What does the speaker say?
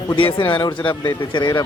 പുതിയ സിനിമയെ കുറിച്ചൊരു അപ്ഡേറ്റ്, ചെറിയൊരു.